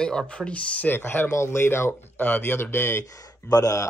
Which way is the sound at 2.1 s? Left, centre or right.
Left.